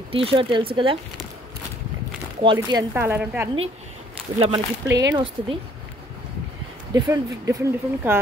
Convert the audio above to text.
T shirt తెలుసు కదా, quality అంతా అలానే ఉంటాయి. అన్నీ ఇట్లా మనకి ప్లేన్ వస్తుంది, different different different.